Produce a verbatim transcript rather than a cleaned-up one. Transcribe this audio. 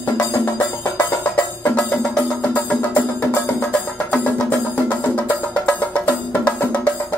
(no speech)